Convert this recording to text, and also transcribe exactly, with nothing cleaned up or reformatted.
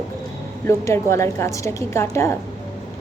লোকটার গলার কাছটা কি কাটা?